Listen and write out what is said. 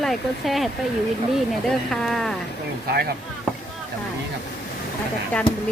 ไลค์กดแชร์ให้ป้าอิ๋วอินดี้เนี่ยเด้อค่ะ ต้องหลุมซ้ายครับ จากนี้ครับ มาจากจันทบุรี